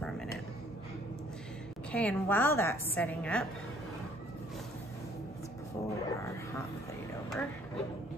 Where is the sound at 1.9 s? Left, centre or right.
Centre.